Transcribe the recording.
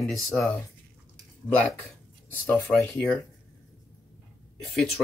This black stuff right here, it fits.